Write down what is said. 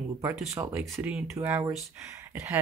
Will part to Salt Lake City in 2 hours. It has